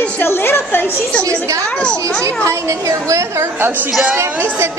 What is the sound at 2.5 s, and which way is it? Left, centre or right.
A woman's voice, right.